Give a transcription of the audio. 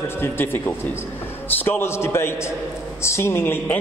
Difficulties. Scholars debate seemingly